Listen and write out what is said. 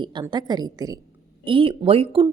ಅಂತ ಕರೀತೀರಿ. ಈ ವೈಕುಂಠ.